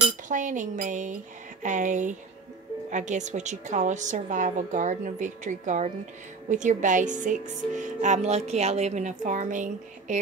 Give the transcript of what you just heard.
Be planting me a, I guess what you call a survival garden, a victory garden, with your basics. I'm lucky I live in a farming